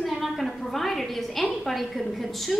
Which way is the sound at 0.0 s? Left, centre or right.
Centre.